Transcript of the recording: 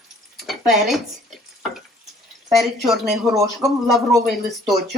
Перець чорний горошком, лавровий листочок.